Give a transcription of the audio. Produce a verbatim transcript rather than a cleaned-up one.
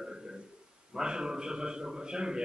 מה שלא.